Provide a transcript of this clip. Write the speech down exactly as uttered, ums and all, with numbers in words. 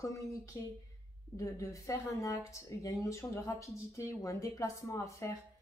Communiquer, de, de faire un acte, il y a une notion de rapidité ou un déplacement à faire.